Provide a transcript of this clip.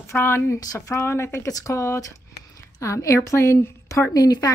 Safran, I think it's called, airplane part manufacturer.